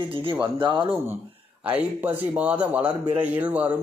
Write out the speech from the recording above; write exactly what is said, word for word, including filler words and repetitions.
திதி வந்தாலும் ஐப்பசி மாத வளர்பிறையில் வரும்.